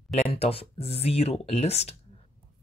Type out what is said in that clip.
Length of 0 list.